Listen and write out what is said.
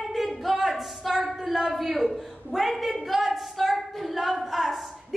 Did God start to love you? When did God start to love us?